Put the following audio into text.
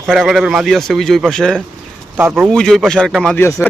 খয়রা গলা টাইপের মাদি আছে ওই যে ওই পাশে, তারপর ওই যে ওই পাশে আরেকটা মাদি আছে।